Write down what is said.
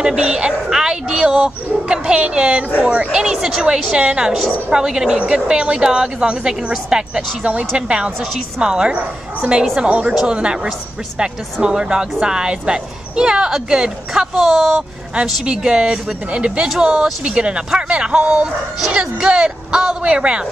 Going to be an ideal companion for any situation. She's probably going to be a good family dog as long as they can respect that she's only 10 pounds, so she's smaller. So maybe some older children that respect a smaller dog size, but you know, a good couple. She'd be good with an individual. She'd be good in an apartment, a home. She's just good all the way around.